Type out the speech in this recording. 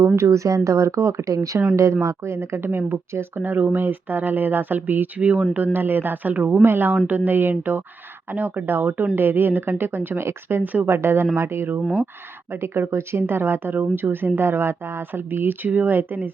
Room చూసేంత వరకు ఒక tension ఉండేది మాకు. ఎందుకంటే మేము బుక్ చేసుకున్న రూమే ఇస్తారా లేదా, అసలు బీచ్ వ్యూ ఉంటుందా లేదా, అసలు రూమ్ ఎలా ఉంటుందో ఏంటో అని ఒక డౌట్ ఉండేది. ఎందుకంటే కొంచెం ఎక్స్పెన్సివ్ పడ్డదనమాట ఈ రూము. బట్ ఇక్కడికి వచ్చిన తర్వాత రూమ్ చూసిన తర్వాత అసలు బీచ్ వ్యూ అయితే.